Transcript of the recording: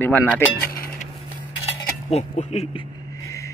Taniman natin. Oh.